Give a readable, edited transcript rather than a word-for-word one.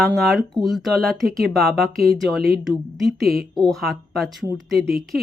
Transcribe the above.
ডাঙার কুলতলা থেকে বাবাকে জলে ডুব দিতে ও হাত পা ছুঁড়তে দেখে।